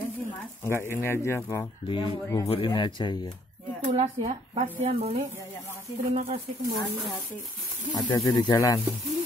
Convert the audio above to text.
Enggak, ini aja, Pak. Di bubur ini aja ya. Ditulas ya, pas ya, boleh. Ya, makasih. Terima kasih kembali. Hati-hati. Hati-hati di jalan.